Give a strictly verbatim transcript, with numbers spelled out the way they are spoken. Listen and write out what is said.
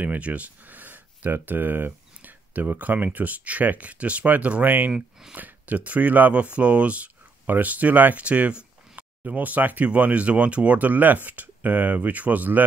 Images that uh, they were coming to check. Despite the rain, the three lava flows are still active. The most active one is the one toward the left, uh, which was left.